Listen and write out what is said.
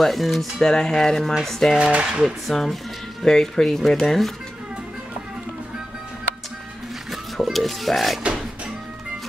Buttons that I had in my stash with some very pretty ribbon. Pull this back.